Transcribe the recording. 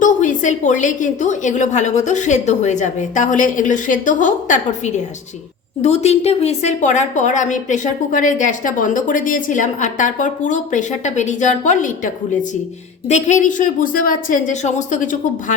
Whistle পড়লেই কিন্তু এগুলো ভালো মতো সেদ্ধ হয়ে যাবে। তাহলে এগুলো সেদ্ধ হোক, তারপর ফিরে আসছি। 2-3টে হুইসেল পড়ার পর আমি প্রেশার কুকারের গ্যাসটা বন্ধ করে দিয়েছিলাম, আর তারপর পুরো প্রেশারটা বেরিয়ে যাওয়ার পর লিডটা খুলেছি। দেখেই নিশ্চয়ই বুঝতে পারছেন যে সমস্ত কিছু খুব ভালো।